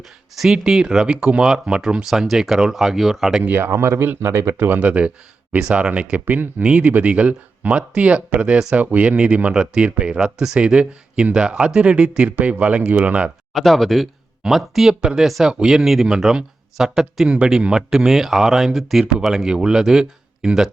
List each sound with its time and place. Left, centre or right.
0.5 s speech: centre
3.6 s speech: right
4.5 s speech: right
4.8 s speech: right
6.2 s speech: right
6.6 s speech: right
12.4 s speech: right
13.5 s speech: centre
17.2 s speech: centre
19.5 s speech: centre